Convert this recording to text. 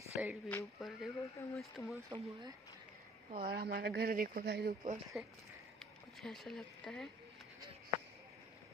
Side भी ऊपर देखो क्या मस्त मौसम हुआ है। और हमारा घर देखो गाइस, ऊपर से कुछ ऐसा लगता है।